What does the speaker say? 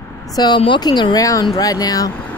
So I'm walking around right now.